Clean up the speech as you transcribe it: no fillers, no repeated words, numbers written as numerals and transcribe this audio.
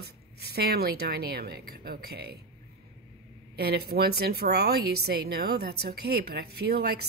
Family dynamic, okay. And if once and for all you say no, that's okay. But I feel like